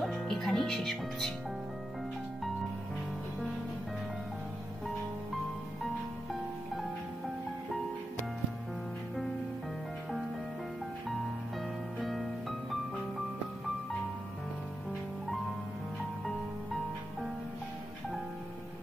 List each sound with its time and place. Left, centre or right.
0.0 s music: centre
12.0 s music: centre
16.3 s music: centre